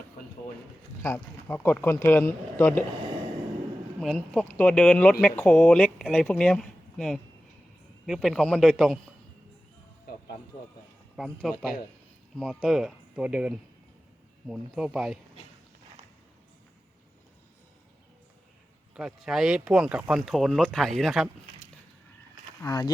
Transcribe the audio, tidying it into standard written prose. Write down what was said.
Control ครับพอกด control ตัวเหมือนพวกตัวเดินรถแมคโครเล็กอะไรพวกนี้เนี่ยหรือเป็นของมันโดยตรง ก็ปั๊มทั่วไป ปั๊มทั่วไป มอเตอร์ตัวเดิน หมุนทั่วไป ก็ใช้พ่วงกับ control รถไถนะครับ